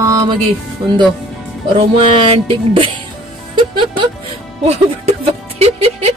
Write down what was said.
ಆರಾಮಾಗಿ ಒಂದು romantic drive ಹೋಗ್ಬಿಟ್ಟು ಬರ್ತೀವಿ.